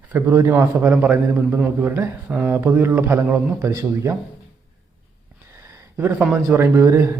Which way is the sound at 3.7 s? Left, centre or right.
Right.